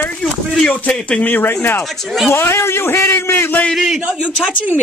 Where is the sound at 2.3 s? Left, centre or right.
Left.